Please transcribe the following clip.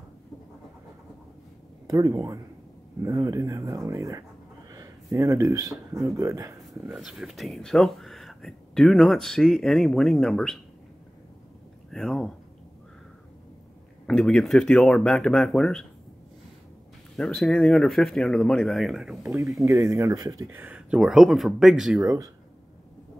31. No, I didn't have that one either. And a deuce. No good. And that's 15. So I do not see any winning numbers at all. Did we get $50 back-to-back winners? Never seen anything under 50 under the money bag, and I don't believe you can get anything under 50. So we're hoping for big zeros.